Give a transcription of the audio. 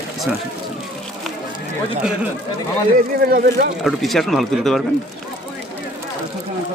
পিছনে আসুন, পিছনে আসুন। আর একটু পিছিয়ে আসুন, ভালো তুলতে পারবেন।